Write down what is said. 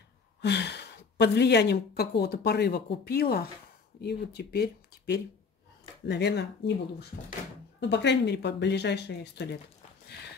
Под влиянием какого-то порыва купила. И вот теперь, наверное, не буду вышивать. Ну, по крайней мере, по ближайшие 100 лет.